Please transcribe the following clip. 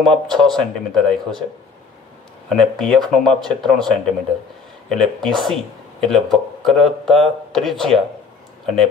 માપ 6 સેન્ટીમીટર રાખ્યું છે અને પીએફનું માપ છે 3 સેન્ટીમીટર. એટલે પીસી એટલે વક્રતા ત્રિજ્યા અને